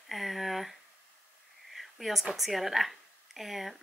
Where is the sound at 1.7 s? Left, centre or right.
Centre.